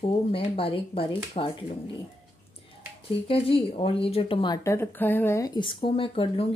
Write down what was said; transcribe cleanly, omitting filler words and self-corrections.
को मैं बारीक बारीक काट लूँगी, ठीक है जी। और ये जो टमाटर रखा हुआ है इसको मैं कर लूँगी।